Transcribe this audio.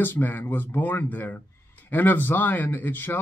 This man was born there. And of Zion it shall